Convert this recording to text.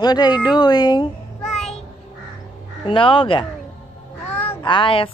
What are you doing? Unaoga? Aya.